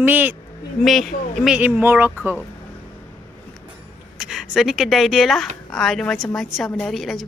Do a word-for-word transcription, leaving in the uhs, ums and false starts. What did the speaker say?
Made made made in Morocco. So ni kedai dia lah. Ah, ada macam-macam, menarik lah juga.